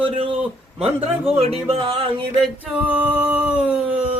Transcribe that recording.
ഒരു മന്ത്രകോടി വാങ്ങി വെച്ചു.